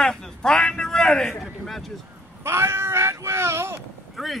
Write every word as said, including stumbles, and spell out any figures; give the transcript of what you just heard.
Is primed and ready. Check your matches. Fire at will. Three.